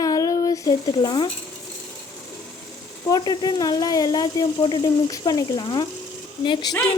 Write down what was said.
அளவு சேர்த்துக்கலாம். போட்டுட்டு நல்லா எல்லாத்தையும் போட்டுட்டு மிக்ஸ் பண்ணிக்கலாம். நெக்ஸ்ட்டு.